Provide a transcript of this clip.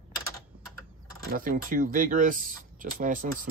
Nothing too vigorous, just nice and smooth.